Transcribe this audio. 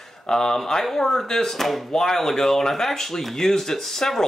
I ordered this a while ago and I've actually used it several